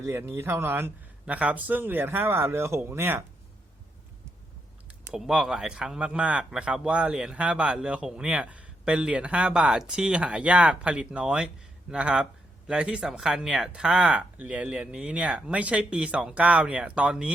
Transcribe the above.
เหรียญนี้เท่านั้นนะครับ ซึ่งเหรียญ5บาทเรือหงส์เนี่ย ผมบอกหลายครั้งมากๆนะครับ ว่าเหรียญ5บาทเรือหงส์เนี่ยเป็นเหรียญ5บาทที่หายากผลิตน้อยนะครับ และที่สำคัญเนี่ยถ้าเหรียญนี้เนี่ยไม่ใช่ปี 29เนี่ยตอนนี้